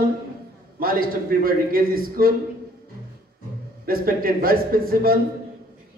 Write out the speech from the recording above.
Milestone Preparatory KG School, respected Vice Principal.